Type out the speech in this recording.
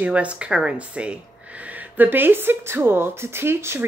U.S. currency. The basic tool to teach